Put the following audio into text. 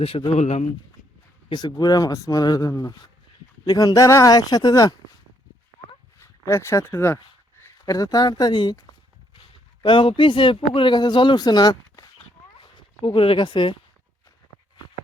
সাথে বললাম কিছু গুড়া মাছ মারার জন্য। লিখন দাঁড়া, একসাথে যা, একসাথে যা, এটা তাড়াতাড়ি। আমাকে পিছে পুকুরের কাছে জল উঠছে না, পুকুরের কাছে।